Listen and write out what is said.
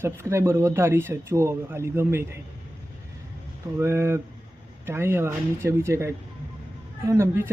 Subscriber વધારી છે, જો હવે ખાલી ગમે થાય. તો હવે ત્યાં હવે આ નીચે બીચે કાંઈક એમને.